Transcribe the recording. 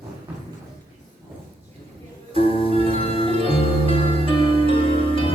(no speech)